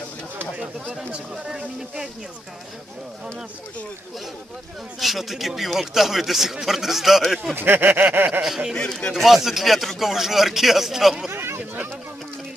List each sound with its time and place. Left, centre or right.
0.9 s speech: centre
4.9 s speech: centre
7.5 s a sound: right
8.3 s speech: centre
8.7 s speech: centre
9.1 s speech: centre
11.3 s speech: right